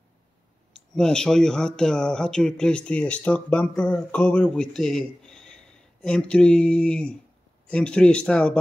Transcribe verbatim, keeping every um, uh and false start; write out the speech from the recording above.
I'm gonna show you how to, how to replace the stock bumper cover with the M three, M three style.